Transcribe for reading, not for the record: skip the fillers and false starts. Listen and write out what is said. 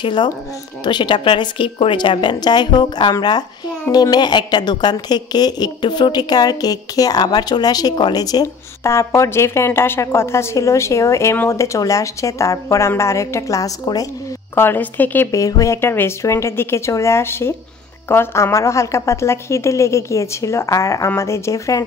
ছিল, তো সেটা আপনারা স্কিপ করে যাবেন। যাই হোক, আমরা নেমে একটা দোকান থেকে একটু ফ্রুটিকার কেক খেয়ে আবার চলে আসি কলেজে। তারপর যে ফ্রেন্ডটা আসার কথা ছিল সেও এর মধ্যে চলে আসছে। তারপর আমরা আরও একটা ক্লাস করে কলেজ থেকে বের হয়ে একটা রেস্টুরেন্টের দিকে চলে আসি, কজ আমারও হালকা পাতলা খিদে লেগে গিয়েছিল। আর আমাদের যে ফ্রেন্ড